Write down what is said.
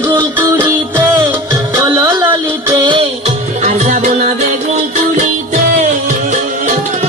বেগুন তুলিতে ও ললিতে, আর যাব না বেগুন তুলিতে।